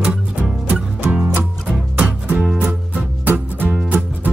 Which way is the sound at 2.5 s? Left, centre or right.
Right.